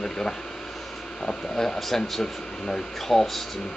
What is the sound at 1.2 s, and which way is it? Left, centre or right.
Speech, centre.